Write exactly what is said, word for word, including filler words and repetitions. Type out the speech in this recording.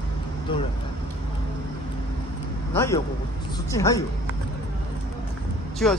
どれ？ないよ、ここ。そっちないよ。違う。